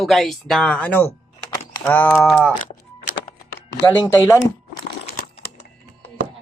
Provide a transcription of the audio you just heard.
Guys, na ano, galing Thailand.